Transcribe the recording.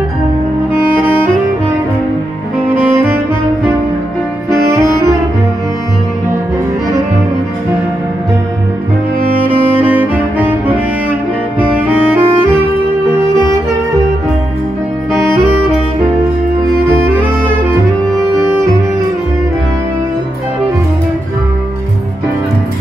(no speech)